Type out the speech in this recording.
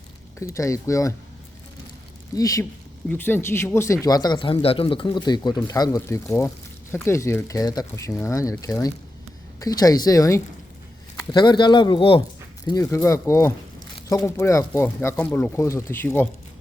크기 차이 있고요. 26cm, 25cm 왔다 갔다 합니다. 좀 더 큰 것도 있고 좀 작은 것도 있고 섞여 있어요. 이렇게 딱 보시면 이렇게 크기 차이 있어요. 대가리 잘라불고 비닐 긁어갖고 소금 뿌려갖고 약간 불로 구워서 드시고.